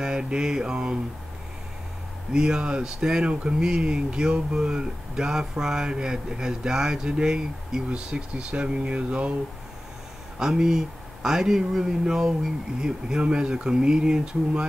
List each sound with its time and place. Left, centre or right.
0.0 s mantra: centre
2.3 s speech: centre
10.4 s speech: centre